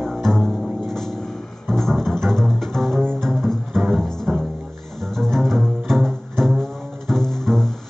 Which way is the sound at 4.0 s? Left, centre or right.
Centre.